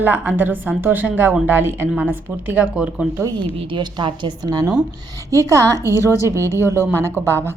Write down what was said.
అందరూ సంతోషంగా ఉండాలి అని మనస్ఫూర్తిగా కోరుకుంటూ ఈ వీడియో స్టార్ట్ చేస్తున్నాను. ఇక ఈరోజు వీడియోలో మనకు బాబా